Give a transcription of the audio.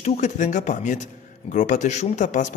Duket dhe nga pamjet, gropat e shumta pas.